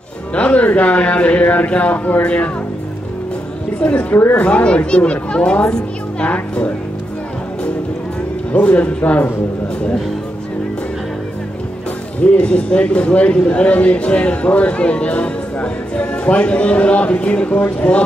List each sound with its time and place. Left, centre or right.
0.3 s music: left
0.7 s a man's voice: left
4.1 s speech: left
4.4 s speech: left
8.6 s a man's voice: left
12.2 s a man's voice: left